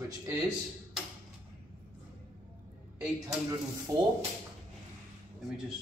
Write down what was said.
Which is 804. Let me just